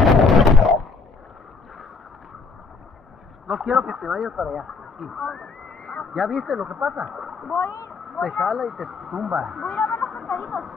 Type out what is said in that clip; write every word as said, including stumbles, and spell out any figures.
No quiero que te vayas para allá. Aquí. ¿Ya viste lo que pasa? Voy, voy Te jala y te tumba. Voy a ir a ver los pescaditos.